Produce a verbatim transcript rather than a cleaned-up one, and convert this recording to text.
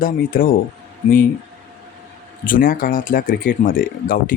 मित्र हो, मी जुन्या काळातल्या क्रिकेटमध्ये गावठी.